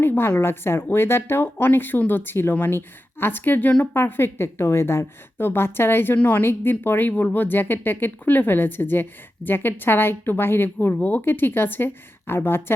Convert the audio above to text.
অনেক ভালো লাগছে। আর ওয়েদারটাও অনেক সুন্দর ছিল, মানে আজকের জন্য পারফেক্ট একটা ওয়েদার। তো বাচ্চারা এই জন্য অনেক দিন পরেই বলবো জ্যাকেট ট্যাকেট খুলে ফেলেছে যে জ্যাকেট ছাড়া একটু বাইরে ঘুরবো, ওকে ঠিক আছে। আর বাচ্চা।